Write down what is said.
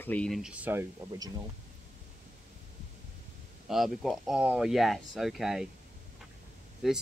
Clean and just so original. We've got, oh yes, okay. So this